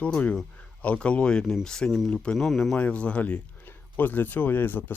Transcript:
Алкалоїдним синім люпином немає взагалі. Ось для цього я і записав.